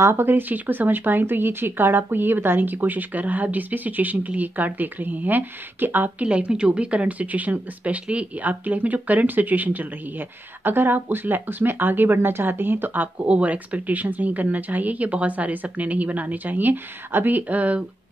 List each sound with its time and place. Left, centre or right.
0.0 s a woman's voice: right
6.2 s a woman's voice: right
13.3 s a woman's voice: right